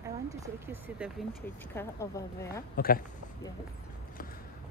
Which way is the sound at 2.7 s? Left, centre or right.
Left.